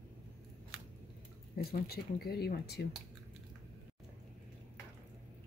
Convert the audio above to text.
Is one chicken good or you want two?